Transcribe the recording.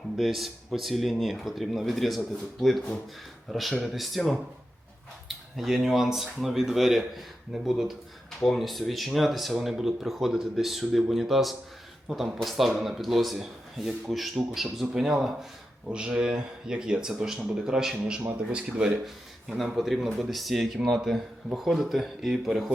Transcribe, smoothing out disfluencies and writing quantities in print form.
Десь по цій лінії потрібно відрізати тут плитку, розширити стіну. Є нюанс, нові двері не будуть повністю відчинятися, вони будуть приходити десь сюди в унітаз. Ну, там поставлю на підлозі якусь штуку, щоб зупиняла. Уже як є, це точно буде краще, ніж мати вузькі двері. І нам потрібно буде з цієї кімнати виходити і переходити.